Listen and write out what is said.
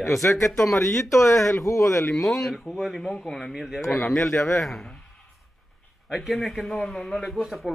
Yo sé que esto amarillito es el jugo de limón. El jugo de limón con la miel de abeja. Con la miel de abeja. Ajá. Hay quienes que no les gusta por